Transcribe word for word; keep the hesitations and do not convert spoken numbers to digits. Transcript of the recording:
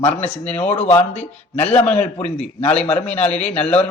மரண சிந்தனையோடு வாழ்ந்து நல்ல அமல்கள் புரிந்து நாளை மறுமை நாளிலே நல்லவர்கள்.